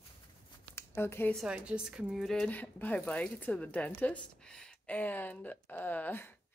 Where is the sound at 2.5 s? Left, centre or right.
Left.